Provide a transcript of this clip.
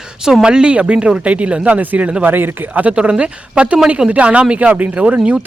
So மல்லி அப்படின்ற ஒரு டைட்டில் வந்து அந்த சீரியல் வந்து வர இருக்கு. அதை தொடர்ந்து 10 மணிக்கு வந்துட்டு அனாமிகா அப்படின்ற ஒரு நியூ